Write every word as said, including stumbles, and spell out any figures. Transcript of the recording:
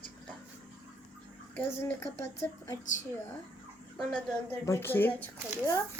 Gözünü kapatıp açıyor. Bana döndürünce gözü Bakayım. Açık oluyor.